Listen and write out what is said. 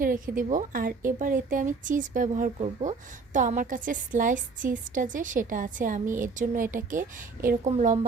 রেখে দিব। আর এবার এতে আমি চিজ ব্যবহার করব। তো আমার কাছে স্লাইস চিজটা যে সেটা আছে, আমি এর জন্য এটাকে এরকম লম্বা।